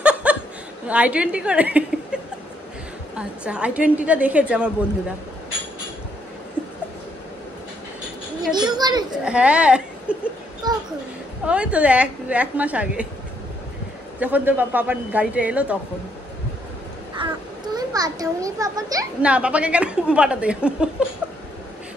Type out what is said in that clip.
i20 করে। আচ্ছা, i20টা দেখেছে আমার বন্ধুরা। ভিডিও করেছো? হ্যাঁ। কখন? ওই তো এক মাস আগে, যখন তোর পাপার গাড়িটা এলো তখন। তুমি পাঠাওনি পাপাকে? না, পাপাকে কেন পাঠাতে যাবো?